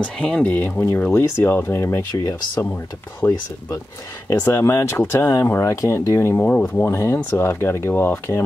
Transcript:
It's handy when you release the alternator, make sure you have somewhere to place it, but it's that magical time where I can't do any more with one hand, so I've got to go off camera.